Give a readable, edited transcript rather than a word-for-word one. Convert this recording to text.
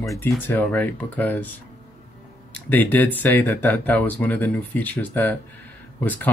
More detail, right? Because they did say that that was one of the new features that was coming.